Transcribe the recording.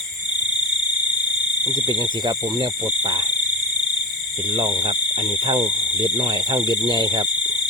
มันจะเป็นจังซี่ครับผม แนวปลดปลา เป็นร่องครับ อันนี้ทั้งเบ็ดน้อย ทั้งเบ็ดใหญ่ครับ